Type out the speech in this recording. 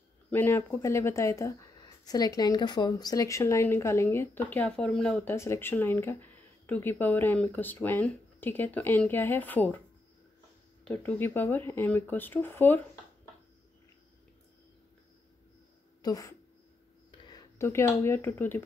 मैंने आपको पहले बताया था सेलेक्ट लाइन का form, selection line निकालेंगे तो क्या फॉर्मूला होता है सिलेक्शन लाइन का, 2 की power m equals to n, ठीक है। तो एन क्या है 4, तो 2 की power m equals to 4, तो क्या हो गया 2 to the